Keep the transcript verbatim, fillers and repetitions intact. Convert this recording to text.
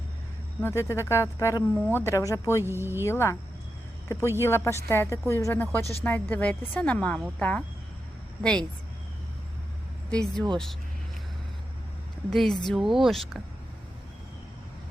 Ну, ти, ти така тепер мудра, вже поїла. Ти поїла паштетику і вже не хочеш навіть дивитися на маму, та? Дейзі. Дизюш. Дизюшка.